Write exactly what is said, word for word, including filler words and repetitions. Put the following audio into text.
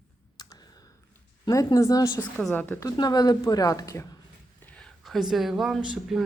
Навіть не знаю, що сказати. Тут навели порядки хазяєвам, щоб їм.